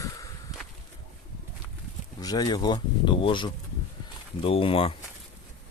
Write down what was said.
Вже його довожу до ума.